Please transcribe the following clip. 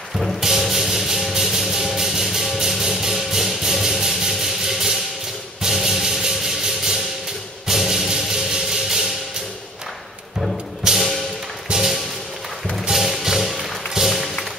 (no speech)